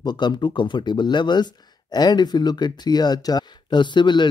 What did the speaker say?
come to comfortable levels. And if you look at 3-hour chart, now similarly.